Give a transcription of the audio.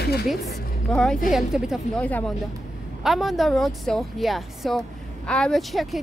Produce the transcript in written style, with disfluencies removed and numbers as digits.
Few bits for her. If you hear a little bit of noise, I'm on the road, so yeah. So I will check it.